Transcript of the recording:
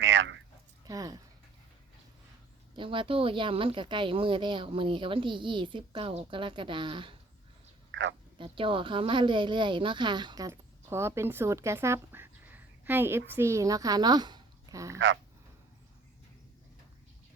แม่น ค่ะ จังว่าโทรย้ำมันก็ใกล้มือแล้วมื้อนี้ก็วันที่29กรกฎาคม ครับ ก็จ่อเข้ามาเรื่อยๆเนาะค่ะก็ขอเป็นสูตรกระซับให้ FC เนาะค่ะเนาะค่ะ ครับ